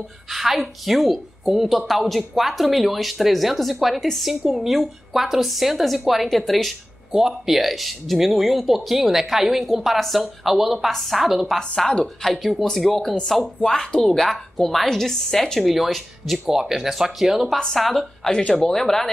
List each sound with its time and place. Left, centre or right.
0.3 s a woman's voice: centre
7.1 s a woman's voice: centre
11.9 s a woman's voice: centre
12.4 s a woman's voice: centre
15.6 s a woman's voice: centre
17.7 s a woman's voice: centre